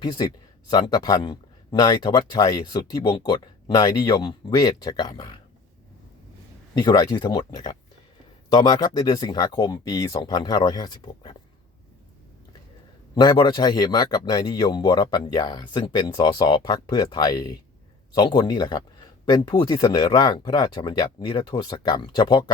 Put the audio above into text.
พิสิทธิ์สันตพันธ์ นายธวัชชัย สุทธิบงกฎ นายนิยมเวชกามา นี่คือรายชื่อทั้งหมดนะครับ ต่อมาครับในเดือนสิงหาคมปี 2556 ครับ นายวรชัยเหมะกับนายนิยมวรปัญญา ซึ่งเป็นสสพรรคเพื่อไทย สองคนนี้แหละครับ เป็นผู้ที่เสนอร่างพระราชบัญญัตินิรโทษกรรม เฉพาะ